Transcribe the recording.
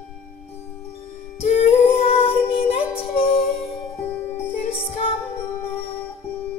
Du gjør mine tvil til skamme.